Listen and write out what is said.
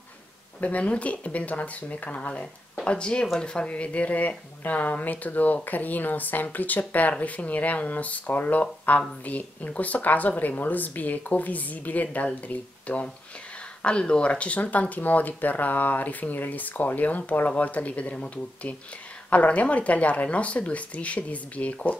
Benvenuti e bentornati sul mio canale. Oggi voglio farvi vedere un metodo carino, semplice per rifinire uno scollo a V. In questo caso avremo lo sbieco visibile dal dritto. Allora, ci sono tanti modi per rifinire gli scolli e un po' alla volta li vedremo tutti. Allora, andiamo a ritagliare le nostre due strisce di sbieco.